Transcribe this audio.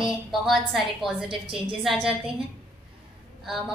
बहुत सारे positive changes आ जाते हैं।